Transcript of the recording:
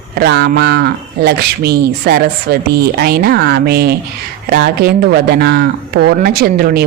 రామ, లక్ష్మి, సరస్వతి అయిన ఆమె. రాకేందువదన పూర్ణచంద్రుని.